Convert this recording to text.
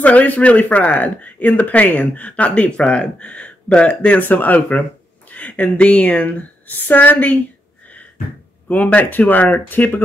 So it's really fried in the pan, not deep fried. But then some okra. And then Sunday, going back to our